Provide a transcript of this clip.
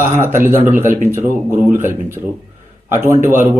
తల్లిదండ్రులు కల్పించరు, గురువులు కల్పించరు. అటువంటి వారు.